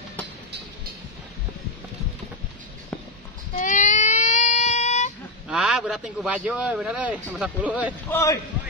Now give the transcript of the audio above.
Ah, berarti ku baju euy, bener euy, nomor 10 euy. Oi.